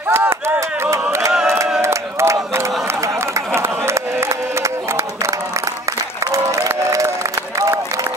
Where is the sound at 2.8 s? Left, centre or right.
Right.